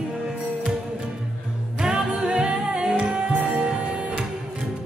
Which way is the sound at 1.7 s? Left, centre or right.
Centre.